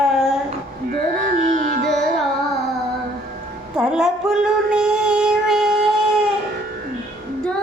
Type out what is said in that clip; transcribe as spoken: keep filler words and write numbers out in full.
ధరణీధరా. తలపులు నీవే.